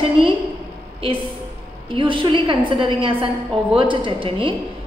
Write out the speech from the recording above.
Tetany is usually considering as an overt tetany.